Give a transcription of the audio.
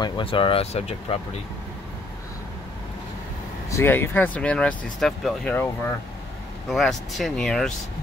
With our subject property. So yeah, you've had some interesting stuff built here over the last 10 years.